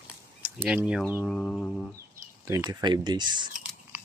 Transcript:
Yan yung 25 days.